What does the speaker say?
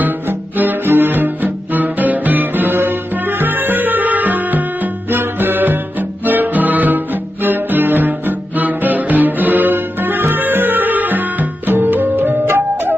(no speech)